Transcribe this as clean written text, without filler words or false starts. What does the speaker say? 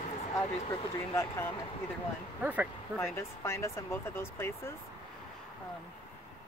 Audreyspurpledream.com, either one. Perfect. Find us on both of those places.